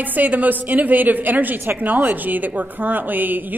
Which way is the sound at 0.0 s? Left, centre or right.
Right.